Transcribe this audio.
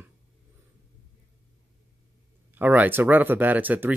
Alright, so right off the bat, it's at 3